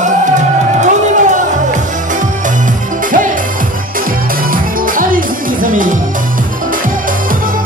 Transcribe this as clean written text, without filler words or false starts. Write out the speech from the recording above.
On y va. Hey! Allez-y les amis.